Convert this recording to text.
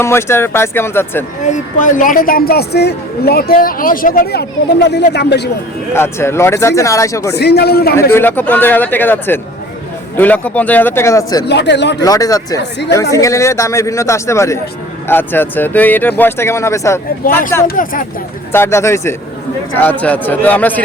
মহিষটার price কেমন যাচ্ছেন? এই লটে দাম চাচ্ছি, লটে 250 করি, আর প্রথমটা দিলে দাম বেশি পড়বে। আচ্ছা, লটে যাচ্ছেন 250 করে। সিঙ্গেল নিলে দাম মানে বেশি। 2,50,000 টাকা যাচ্ছেন, 2,50,000 টাকা যাচ্ছেন। লটে, লটে। লটে যাচ্ছে এবং সিঙ্গেল নিলে দামের ভিন্নতা আসতে পারে। আচ্ছা আচ্ছা, তো এটার বয়সটা কেমন হবে স্যার? বয়স বলতে 4 দাঁত। 4 দাঁত হয়েছে। আচ্ছা আচ্ছা, তো আমরা।